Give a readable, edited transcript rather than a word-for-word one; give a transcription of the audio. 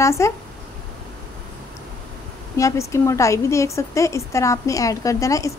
तरह से। यहाँ आप इसकी मोटाई भी देख सकते हैं। इस तरह आपने ऐड कर देना है। इस।